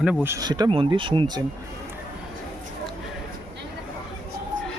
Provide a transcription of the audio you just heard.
বসে সেটা মন দিয়ে শুনছেন।